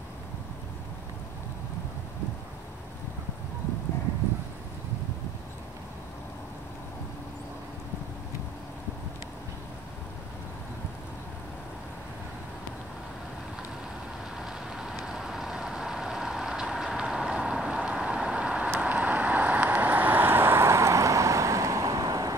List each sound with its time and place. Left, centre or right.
14.3 s vehicle: centre; by 22.3 s right